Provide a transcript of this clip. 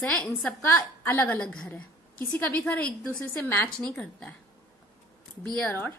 हैं, इन सबका अलग अलग घर है, किसी का भी घर एक दूसरे से मैच नहीं करता है, बियर और।